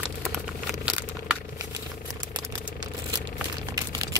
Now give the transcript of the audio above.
(no speech)